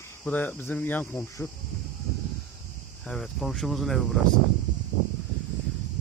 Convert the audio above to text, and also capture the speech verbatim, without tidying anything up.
Bu da bizim yan komşu. Evet, komşumuzun evi burası.